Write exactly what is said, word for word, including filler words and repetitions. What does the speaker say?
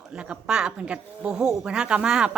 แล้วก็ป้าเพิ่นก็บ่ฮู้เพิ่นหากะมา